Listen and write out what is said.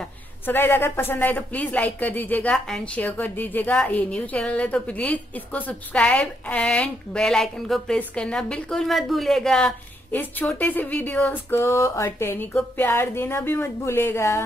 So guys अगर पसंद आए तो प्लीज लाइक कर दीजिएगा एंड शेयर कर दीजिएगा। ये न्यू चैनल है तो प्लीज इसको subscribe and bell icon को प्रेस करना बिल्कुल मत भूलिएगा। इस छोटे से वीडियोस को और टेनी को प्यार देना भी मत भूलेगा।